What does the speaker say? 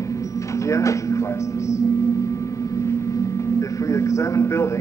The energy crisis. If we examine buildings,